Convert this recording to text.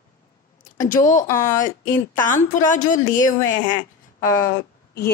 जो इन तानपुरा जो लिए हुए हैं। ये।